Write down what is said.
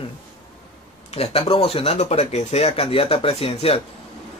La están promocionando para que sea candidata presidencial.